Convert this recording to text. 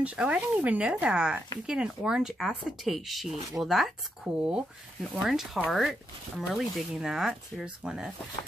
Oh, I didn't even know that. You get an orange acetate sheet. Well, that's cool. An orange heart. I'm really digging that. So here's one of